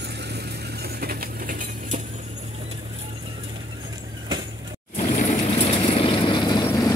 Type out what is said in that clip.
(no speech)